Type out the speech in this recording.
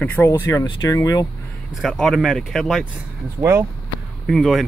Controls here on the steering wheel. It's got automatic headlights as well. We can go ahead and